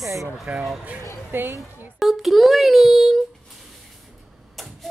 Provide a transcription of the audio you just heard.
Sit on the couch. Thank you. Good morning.